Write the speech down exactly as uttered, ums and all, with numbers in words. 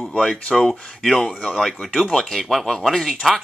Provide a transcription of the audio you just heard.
Like, so you don't, like, duplicate, what, what, what is he talking